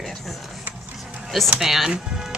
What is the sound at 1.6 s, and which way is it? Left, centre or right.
Speech, centre.